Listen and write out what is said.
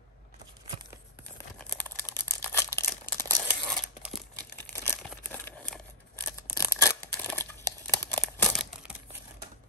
(no speech)